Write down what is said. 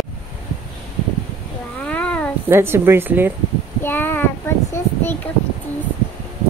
Wow. That's a bracelet. Yeah, but just think of these.